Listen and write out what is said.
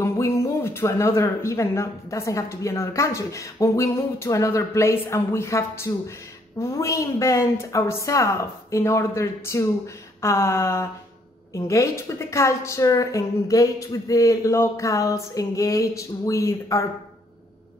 When we move to another, even not, doesn't have to be another country, when we move to another place and we have to reinvent ourselves in order to engage with the culture, engage with the locals, engage with our